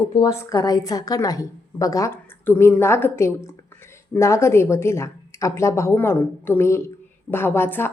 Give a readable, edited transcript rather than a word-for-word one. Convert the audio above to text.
उपवास करायचा का नाही? बघा, तुम्ही नागदेवतेला आपला भाऊ मानून तुम्ही भावाचा.